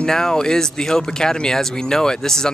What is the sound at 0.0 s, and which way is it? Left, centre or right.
Speech, centre.